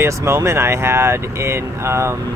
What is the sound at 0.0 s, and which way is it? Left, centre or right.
Speech, right.